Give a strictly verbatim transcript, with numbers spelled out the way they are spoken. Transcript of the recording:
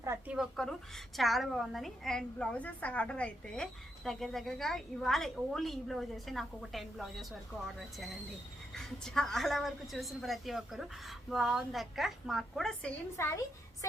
ప్రతి ఒక్కరు చాలా బాగుందని. And blouses order అయితే దగ్గర దగ్గరగా ఇవాళ ఓన్లీ ఈ బ్లౌజెస్ నాకు ఒక టెన్ బ్లౌజెస్ వరకు ఆర్డర్ వచ్చాయండి. చాలా వరకు చూసిన ప్రతి ఒక్కరు బాగుందక్క, మాకు కూడా సేమ్ శారీ.